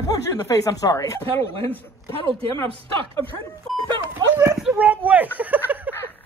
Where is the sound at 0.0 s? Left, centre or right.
Left.